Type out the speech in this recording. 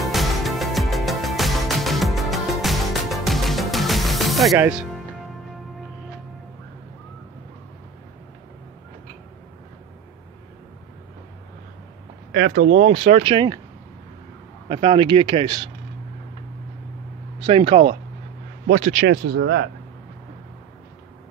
Hi guys. After long searching, I found a gear case. Same color. What's the chances of that?